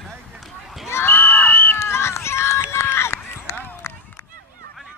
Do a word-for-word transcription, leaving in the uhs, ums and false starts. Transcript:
Ja!